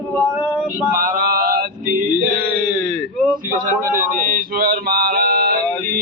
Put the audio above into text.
महाराज की जय. श्री संत ज्ञानेश्वर महाराज.